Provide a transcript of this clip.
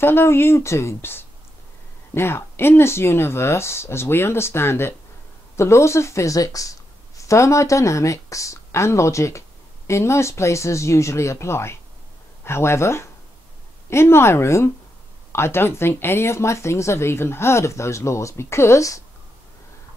Fellow YouTubes. Now, in this universe, as we understand it, the laws of physics, thermodynamics, and logic in most places usually apply. However, in my room, I don't think any of my things have even heard of those laws because